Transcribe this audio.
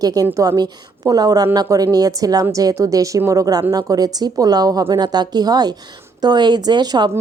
কিন্তু আমি পোলাও রান্না করে নিয়েছিলাম, যেহেতু দেশি মোরগ রান্না করেছি পোলাও হবে না তা কি হয়। তো এই যে সব।